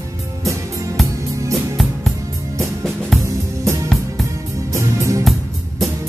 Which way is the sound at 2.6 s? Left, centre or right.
Centre.